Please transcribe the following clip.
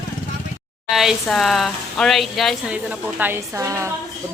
Guys, alright guys, nandito na po tayo sa